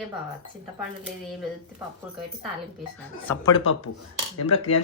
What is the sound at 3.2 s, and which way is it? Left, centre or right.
Speech, centre.